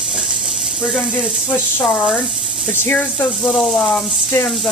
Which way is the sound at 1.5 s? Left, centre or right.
Left.